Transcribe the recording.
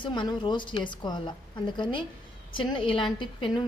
మనం రోస్ట్ చేసుకోవాలి. అందుకని చిన్న ఇలాంటి పెను.